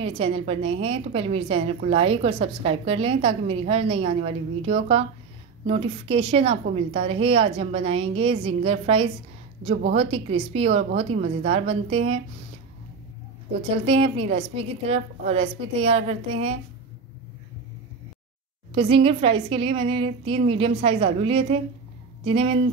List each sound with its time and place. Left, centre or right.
0.0 s a woman's voice: right
13.8 s a woman's voice: right
18.8 s a woman's voice: right